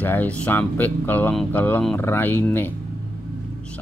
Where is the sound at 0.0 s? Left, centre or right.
Centre.